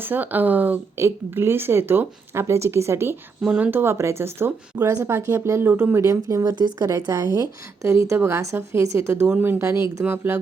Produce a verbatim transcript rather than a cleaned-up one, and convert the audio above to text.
असं एक ग्लिस येतो आपल्या चिक्कीसाठी, म्हणून तो वापरायचा असतो. गुळाचा पाक ही आपल्याला low to medium फ्लेमवरतीच करायचा आहे. तर इथं बघा असा फेस येतो, दोन मिनिटांनी एकदम आपला.